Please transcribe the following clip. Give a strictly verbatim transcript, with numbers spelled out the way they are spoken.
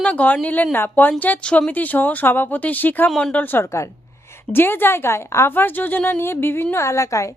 ঘর নিলেন না পঞ্চায়েত সমিতি সহ সভাপতি শিখা মণ্ডল সরকার। যে জায়গায় আবাস যোজনা নিয়ে বিভিন্ন এলাকায়।